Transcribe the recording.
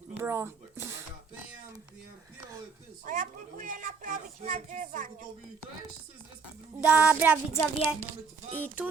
Bro. Kubek. Uwaga. Bam, bam, bam, A ja próbuję naprawić nagrywanie. Gotowi? To ja jeszcze sobie zrespię drugi. Dobra, widzowie. I tu.